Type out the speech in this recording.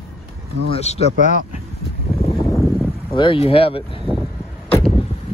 Well, let's step out. Well, there you have it.